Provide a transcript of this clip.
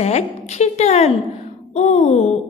Said Kitten. Oh,